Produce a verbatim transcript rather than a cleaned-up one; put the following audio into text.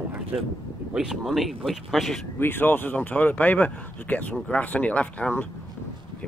Have to waste money, waste precious resources on toilet paper. Just get some grass in your left hand.